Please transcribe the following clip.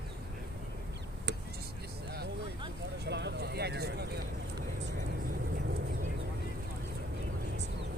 Yeah, just go there.